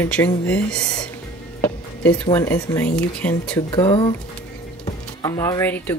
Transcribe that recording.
Drink this. This one is my UCAN to go. I'm all ready to